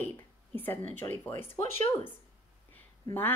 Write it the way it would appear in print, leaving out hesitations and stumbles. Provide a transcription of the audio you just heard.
He said in a jolly voice. What's yours?